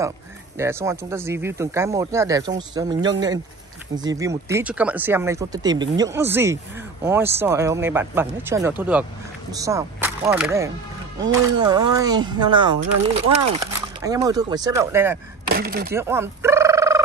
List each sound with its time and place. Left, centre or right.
0.6 s speech: centre
14.0 s speech: centre
15.4 s speech: right
15.9 s fowl: centre